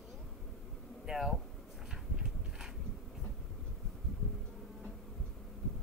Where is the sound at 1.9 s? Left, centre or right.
Centre.